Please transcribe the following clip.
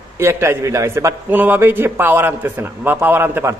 এই একটা আইজিবিটি লাগাইছে, বাট কোনোভাবেই যে পাওয়ার আনতেছে না বা পাওয়ার আনতে পারছে।